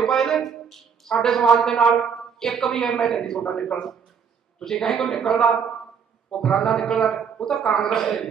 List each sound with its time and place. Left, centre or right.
0.0 s a man's voice: centre
4.8 s a man's voice: centre
7.0 s a woman's voice: centre